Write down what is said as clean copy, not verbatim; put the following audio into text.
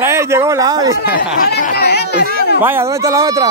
Llegó la Abby. Vaya, ¿dónde está la otra?